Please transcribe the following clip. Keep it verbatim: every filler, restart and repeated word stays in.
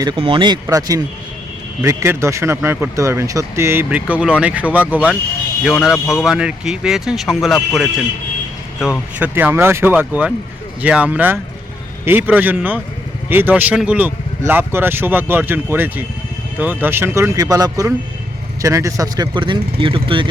এরকম অনেক প্রাচীন বৃক্ষের দর্শন আপনারা করতে পারবেন। সত্যি এই বৃক্ষগুলো অনেক সৌভাগ্যবান যে ওনারা ভগবানের কি পেয়েছেন, সঙ্গ লাভ করেছেন। তো সত্যি আমরাও সৌভাগ্যবান যে আমরা এই প্রজন্ম এই দর্শনগুলো লাভ করার সৌভাগ্য অর্জন করেছি। তো দর্শন করুন, কৃপা লাভ করুন, চ্যানেলটি সাবস্ক্রাইব করে দিন, ইউটিউব থেকে।